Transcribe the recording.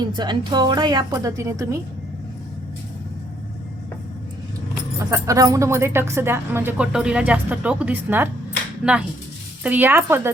Inch आणि थोडा या पद्धतीने तुम्ही असा राऊंडमध्ये टक्स द्या, म्हणजे कटोरीला जास्त टोक दिसणार नाही. तर या पद्धतीने.